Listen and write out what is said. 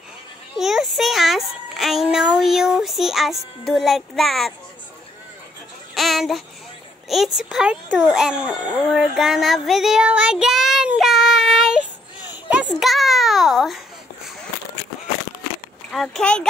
You see us, I know you see us do like that. And it's part 2 and we're gonna video again, guys. Let's go! Okay,